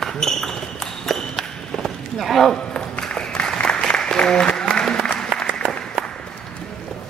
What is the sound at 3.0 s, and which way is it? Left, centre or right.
Applause, left.